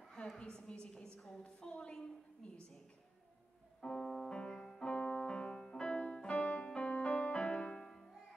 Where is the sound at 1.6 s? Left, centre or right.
Left.